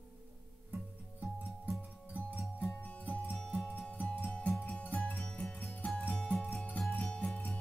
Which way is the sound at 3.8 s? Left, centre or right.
Left.